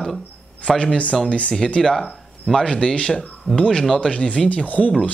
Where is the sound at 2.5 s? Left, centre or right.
Left.